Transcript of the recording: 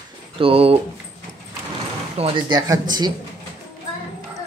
তো তোমাদের দেখাচ্ছি।